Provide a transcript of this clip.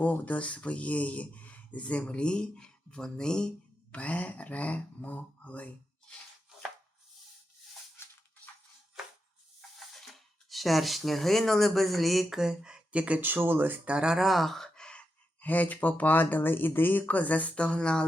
До своєї землі вони перемогли. Шершні гинули без ліки, тільки чулось тарарах, геть попадали і дико застогнали.